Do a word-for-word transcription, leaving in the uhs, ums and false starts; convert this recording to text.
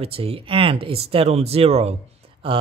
And it's dead on zero.